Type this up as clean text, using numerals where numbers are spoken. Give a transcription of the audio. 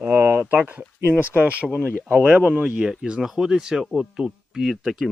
Так і не скажеш, що воно є. Але воно є. І знаходиться отут під таким.